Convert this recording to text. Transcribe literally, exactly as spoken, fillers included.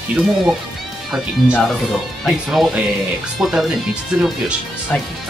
ギルモンを破棄します。なるほど。はい、その後、えー、X ポータルで道連れを付与します。はい。